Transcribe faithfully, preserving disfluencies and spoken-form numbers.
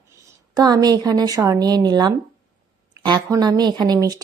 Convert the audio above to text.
তো আমি এখানে সর নিয়ে নিলাম। এখন আমি এখানে মিষ্টি।